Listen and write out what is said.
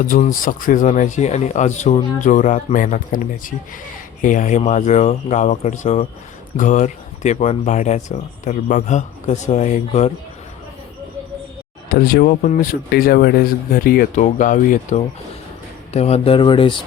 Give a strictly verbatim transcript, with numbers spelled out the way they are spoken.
अजून सक्सेस होण्याची आणि अजून जोरात मेहनत करण्याची. हे आहे माझं गावाकडचं घर, ते पण भाड्याचं. तर बघा कसं आहे घर. तर जेव्हा पण मी सुट्टीच्या वेळेस घरी येतो, गावी येतो, तेव्हा दरवेळेस.